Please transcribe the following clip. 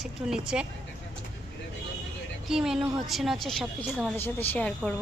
একটু নিচে কি মেনু হচ্ছে না হচ্ছে সব কিছু তোমাদের সাথে শেয়ার করব।